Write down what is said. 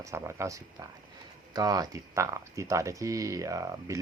390 บาท ก็ติดต่อได้ที่